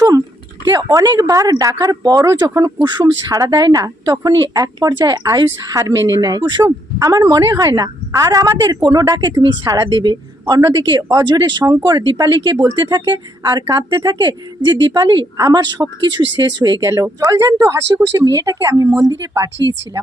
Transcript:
কুসুমকে অনেকবার ডাকার পরও যখন কুসুম সাড়া দেয় না, তখনই এক পর্যায়ে আয়ুষ হার মেনে নেয়। কুসুম, আমার মনে হয় না আর আমাদের কোনো ডাকে তুমি সাড়া দেবে। অন্যদিকে অঝরে শঙ্কর দীপালিকে বলতে থাকে আর কাঁদতে থাকে যে দীপালি, আমার সব কিছু শেষ হয়ে গেল। জলজ্যান্ত হাসি খুশি মেয়েটাকে আমি মন্দিরে পাঠিয়েছিলাম।